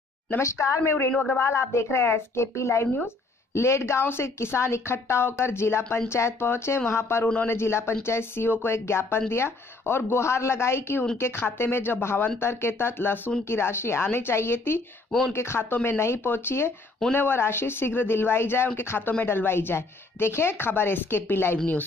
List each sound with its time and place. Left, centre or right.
0.3 s a woman's voice: left
1.1 s speech: centre
1.4 s a woman's voice: left
15.0 s speech: centre
15.3 s a woman's voice: left